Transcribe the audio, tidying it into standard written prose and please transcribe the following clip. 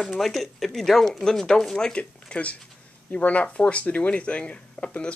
And like it. If you don't, then don't like it, because you are not forced to do anything up in this.